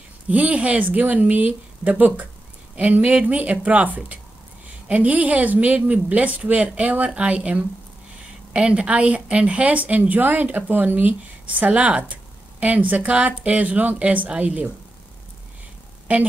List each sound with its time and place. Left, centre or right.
0.3 s a woman's voice: right